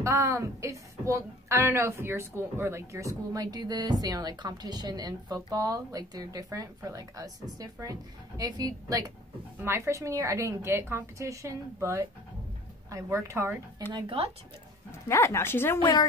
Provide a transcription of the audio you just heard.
I don't know if your school or like your school might do this, you know, like competition and football, like they're different. For like us, it's different. If you like my freshman year, I didn't get competition, but I worked hard and I got to it. Yeah, now she's in winter.